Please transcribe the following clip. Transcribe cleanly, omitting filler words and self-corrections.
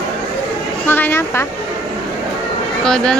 Makan apa? Golden.